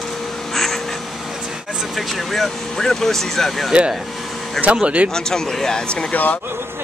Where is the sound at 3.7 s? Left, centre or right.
Centre.